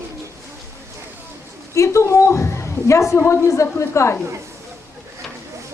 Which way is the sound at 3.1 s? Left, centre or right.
Left.